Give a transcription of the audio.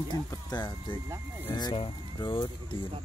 तीन पत्ता है, देख। एक, अच्छा। दो, तीन।